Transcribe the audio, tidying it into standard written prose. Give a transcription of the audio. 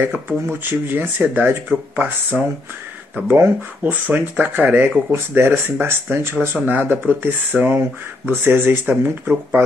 Por motivo de ansiedade e preocupação, tá bom? O sonho de estar careca eu considero assim bastante relacionado à proteção. Você às vezes está muito preocupado.